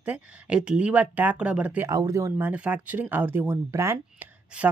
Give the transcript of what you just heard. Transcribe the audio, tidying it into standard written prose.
ಇದು ಲೀವಾ ಟ್ಯಾಗ್ ಕೂಡ ಬರುತ್ತೆ. ಅವ್ರದ್ದೇ ಒಂದು ಮ್ಯಾನುಫ್ಯಾಕ್ಚರಿಂಗ್, ಅವ್ರದ್ದೇ ಒಂದು ಬ್ರ್ಯಾಂಡ್.